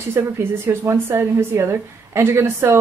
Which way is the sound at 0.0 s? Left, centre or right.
Right.